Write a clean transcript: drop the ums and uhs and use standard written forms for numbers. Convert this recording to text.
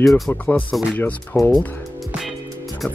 Beautiful cluster we just pulled. It's got